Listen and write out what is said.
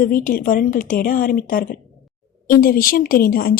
வீட்டில் வரன்கள் தேட ஆரம்பித்தார்கள். இந்த விஷயம் தெரிந்த.